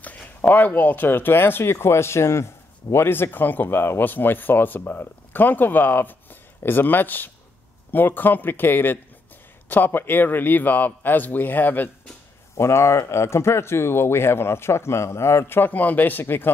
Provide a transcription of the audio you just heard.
All right, Walter, to answer your question, what is a Concovalve? What's my thoughts about it? Concovalve is a much more complicated type of air relief valve as we have it on our, compared to what we have on our truck mount. Our truck mount basically